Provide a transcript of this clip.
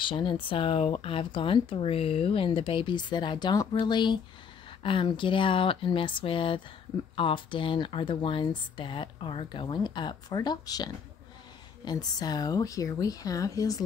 And so I've gone through, and the babies that I don't really get out and mess with often are the ones that are going up for adoption. And so here we have his